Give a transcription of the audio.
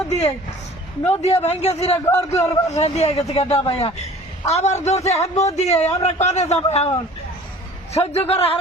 দিয়ে নদী ভেঙে ছিঁড়ে ঘর দুয়ার বাসা দিয়ে গেছে ডাবাইয়া, আবার ধরছে হাত দিয়ে। আমরা কনে যাবো এখন? সহ্য করা।